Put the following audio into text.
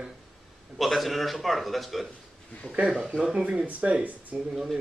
Well, that's an inertial particle. That's good. Okay, but not moving in space. It's moving only.